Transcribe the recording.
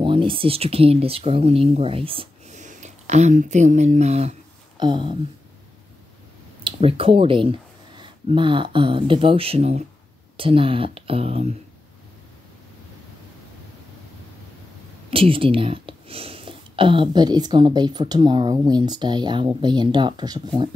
One is Sister Candace Growing in Grace. I'm filming my, recording my devotional tonight, Tuesday night. But it's going to be for tomorrow, Wednesday. I will be in doctor's appointment.